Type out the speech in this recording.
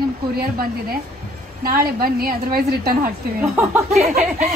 ನಿಮ್ಮ ಕೊರಿಯರ್ ಬಂದಿದೆ, ನಾಳೆ ಬನ್ನಿ, ಅದರ್ವೈಸ್ ರಿಟರ್ನ್ ಹಾಕ್ತೀವಿ.